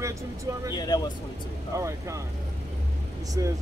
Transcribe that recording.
Read 22 already? Yeah, that was 22. All right, Con. It says,